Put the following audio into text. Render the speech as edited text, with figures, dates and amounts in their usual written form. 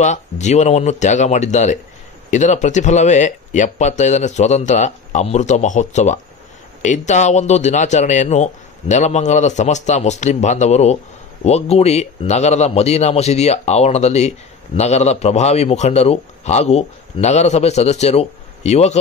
ಜೀವನವನ್ನು ತ್ಯಾಗ ಮಾಡಿದ್ದಾರೆ. ಇದರ ಪ್ರತಿಫಲವೇ 75ನೇ ಸ್ವಾತಂತ್ರ್ಯ ಅಮೃತ ಮಹೋತ್ಸವ. ಇಂತಹ ಒಂದು ದಿನಾಚರಣೆಯನ್ನು ನೆಲಮಂಗಲದ ಸಮಸ್ತ ಮುಸ್ಲಿಂ ಬಾಂಧವರು ಒಗ್ಗೂಡಿ ನಗರದ ಮದೀನಾ ಮಸೀದಿಯ ಆವರಣದಲ್ಲಿ ನಗರದ ಪ್ರಭಾವಿ ಮುಖಂಡರು ಹಾಗೂ ನಗರಸಭೆ ಸದಸ್ಯರು, ಯುವಕರು.